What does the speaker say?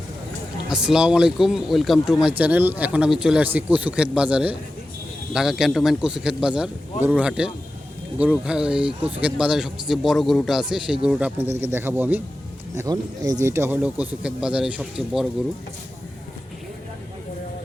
আসসালামু আলাইকুম, welcome to my channel. এখন আমি চলে আসছি কচুক্ষেত বাজারে, ঢাকা ক্যান্টনমেন্ট কচুক্ষেত বাজার, গরুর হাটে। এই কচুক্ষেত বাজারে সবচেয়ে বড় গরুটা আছে, সেই গরুটা আপনাদেরকে দেখাবো আমি এখন। এই যে এটা হলো কচুক্ষেত বাজারে সবচেয়ে বড় গরু।